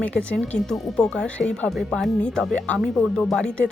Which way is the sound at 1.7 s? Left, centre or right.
Centre.